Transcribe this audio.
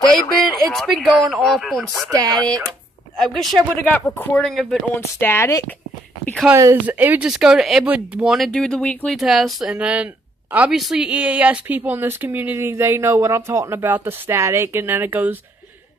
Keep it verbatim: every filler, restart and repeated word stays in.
They've been, it's been going off on static. I wish I would have got recording of it on static, because it would just go to, it would want to do the weekly test, and then obviously E A S people in this community, they know what I'm talking about, the static, and then it goes.